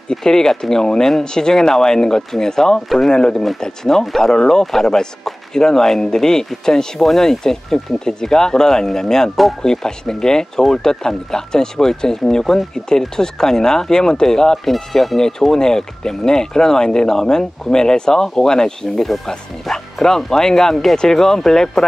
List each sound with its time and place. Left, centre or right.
0.1 s speech: centre
7.0 s speech: centre
14.6 s speech: centre
15.5 s speech: left